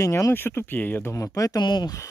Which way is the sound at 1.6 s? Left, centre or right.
Left.